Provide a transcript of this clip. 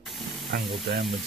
Angled downwards.